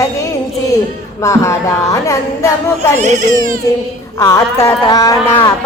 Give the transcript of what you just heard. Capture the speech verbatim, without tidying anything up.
కలిగించి మహదానందము కలిగించి ఆత్మప్రాణ.